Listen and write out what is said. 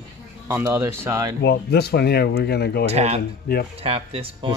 On the other side. Well, this one here, we're gonna go ahead and, yep. Tap this point.